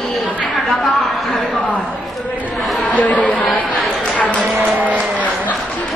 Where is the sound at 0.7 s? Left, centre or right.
Centre.